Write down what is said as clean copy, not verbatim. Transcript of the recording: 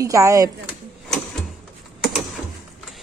गायब।